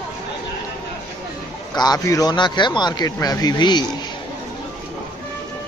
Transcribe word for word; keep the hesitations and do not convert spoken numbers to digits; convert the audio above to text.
काफ़ी रौनक है मार्केट में अभी भी।